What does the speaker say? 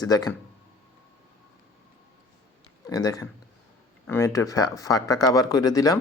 দেখেন, এই দেখেন, আমি একটু ফাঁকটা কাভার করে দিলাম।